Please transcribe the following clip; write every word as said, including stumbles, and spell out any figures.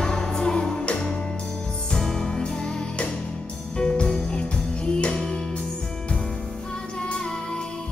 Natten så jeg et lys for deg.